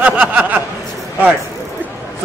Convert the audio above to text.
All right.